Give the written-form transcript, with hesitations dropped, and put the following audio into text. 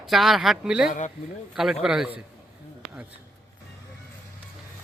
চার হাট মিলে চার হাট মিলে কালেক্ট করা হয়েছে। আচ্ছা।